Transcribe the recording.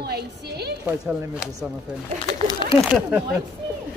Try telling him it's a summer thing.